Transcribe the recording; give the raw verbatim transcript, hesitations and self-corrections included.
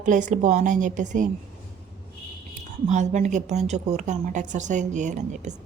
ప్లేస్లు బాగున్నాయని చెప్పేసి మా హస్బెండ్కి ఎప్పటి నుంచో కోరిక అనమాట, ఎక్సర్సైజ్ చేయాలని చెప్పేసి.